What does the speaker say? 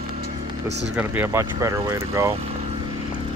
This is going to be a much better way to go.